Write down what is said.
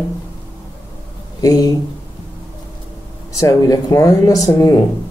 E يساوي لك minus mu.